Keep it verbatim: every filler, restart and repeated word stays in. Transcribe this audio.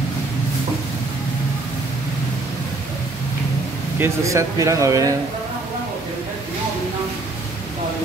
Ki seset pirang gawene.